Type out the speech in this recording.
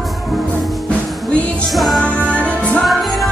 We try to talk it.